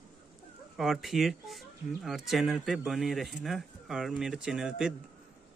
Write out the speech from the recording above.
और फिर और चैनल पे बने रहना और मेरे चैनल पे।